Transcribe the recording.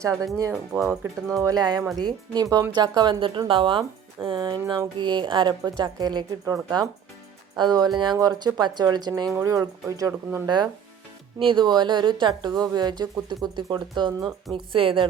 ചതഞ്ഞ് കിട്ടുന്നത് പോലെ ആയാൽ മതി. ഇനിയിപ്പം ചക്ക വെന്തിട്ടുണ്ടാവാം. ഇനി നമുക്ക് ഈ അരപ്പ് ചക്കയിലേക്ക് ഇട്ട് കൊടുക്കാം. അതുപോലെ ഞാൻ കുറച്ച് പച്ച വെളിച്ചെണ്ണയും കൂടി ഒഴിച്ചു കൊടുക്കുന്നുണ്ട്. ഇനി ഇതുപോലെ ഒരു ചട്ടുക ഉപയോഗിച്ച് കുത്തി കുത്തി കൊടുത്ത് ഒന്ന് മിക്സ് ചെയ്തെടുക്കാം.